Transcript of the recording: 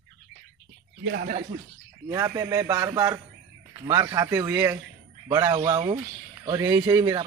ये रहा मेरा स्कूल। यहाँ पे मैं बार बार मार खाते हुए बड़ा हुआ हूँ और यहीं से ही मेरा।